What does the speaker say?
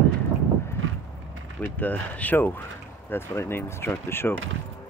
With the show. That's what I named this truck, the show.